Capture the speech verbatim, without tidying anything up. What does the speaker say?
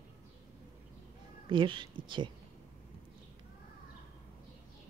Bir, iki.